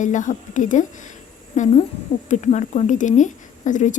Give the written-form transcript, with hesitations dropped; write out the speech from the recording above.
ಎಲ್ಲ ಹಬ್ಬಿಟ್ಟಿದೆ. ನಾನು ಉಪ್ಪಿಟ್ಟು ಮಾಡ್ಕೊಂಡಿದ್ದೀನಿ. ಅದ್ರ.